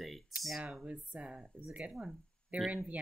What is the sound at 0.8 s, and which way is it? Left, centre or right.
Speech, right.